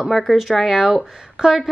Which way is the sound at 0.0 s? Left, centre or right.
Centre.